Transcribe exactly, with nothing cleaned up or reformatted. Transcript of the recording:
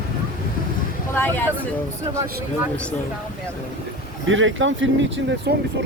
Kolay gelsin. Kusura bakmayın. Vaktinizi almayalım. Bir reklam filmi için de son bir soru.